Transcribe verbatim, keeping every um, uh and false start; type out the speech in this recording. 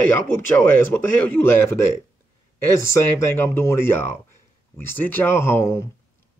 Hey, I whooped your ass. What the hell you laughing at? That's the same thing I'm doing to y'all. We sent y'all home.